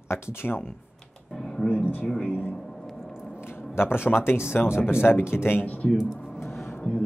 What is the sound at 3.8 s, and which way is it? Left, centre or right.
Speech, left.